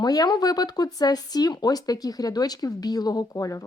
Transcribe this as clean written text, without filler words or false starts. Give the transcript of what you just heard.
В моєму випадку це 7 ось таких рядочків білого кольору.